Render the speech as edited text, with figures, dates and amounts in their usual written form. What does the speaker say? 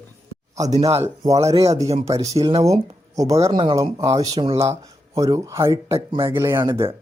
അതിനാൽ വളരെയധികം പരിശീലനവും ഉപകരണങ്ങളും ആവശ്യമുള്ള ഒരു ഹൈടെക് മേഖലയാണിത്.